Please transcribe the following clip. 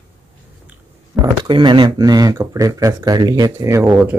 रात को ही मैंने अपने कपड़े प्रेस कर लिए थे और।